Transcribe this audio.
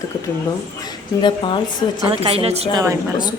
பார்த்துக்கிட்டு இருந்தோம். இந்த பால்ஸ் வச்ச அதை கையில் வச்சுருக்கேன் டிசைன்ஸ்லாம் ரொம்ப. பாருங்க.